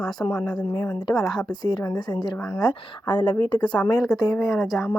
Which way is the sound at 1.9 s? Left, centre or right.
Left.